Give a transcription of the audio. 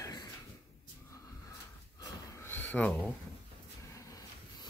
So.